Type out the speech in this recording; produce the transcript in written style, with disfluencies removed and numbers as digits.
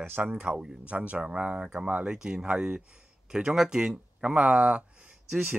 新球員身上啦。咁啊，呢件係其中一件。咁啊，之前。